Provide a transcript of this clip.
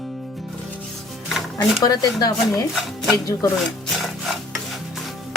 आणि परत एकदा आपण हे एकजीव करूया.